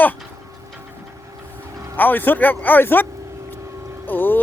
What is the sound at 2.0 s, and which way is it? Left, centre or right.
Speech, left.